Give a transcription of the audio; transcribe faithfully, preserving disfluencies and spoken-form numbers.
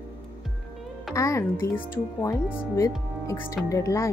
and these two points with extended line.